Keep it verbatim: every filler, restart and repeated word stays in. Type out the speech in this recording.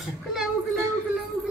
Galaw, galaw, galaw.